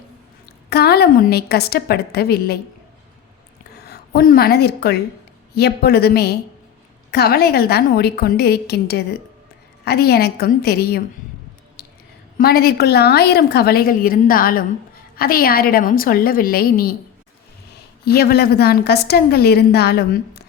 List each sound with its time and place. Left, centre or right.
0.7 s a woman's voice: left
3.8 s a woman's voice: left
11.8 s a sound: left
12.4 s a woman's voice: left
18.0 s a woman's voice: left